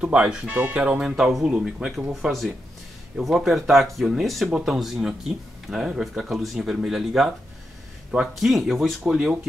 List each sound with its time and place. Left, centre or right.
0.0 s speech: centre
1.0 s speech: centre
3.2 s speech: centre
9.0 s speech: centre